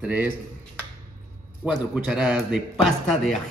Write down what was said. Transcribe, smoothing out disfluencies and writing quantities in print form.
3, 4 cucharadas de pasta de ají.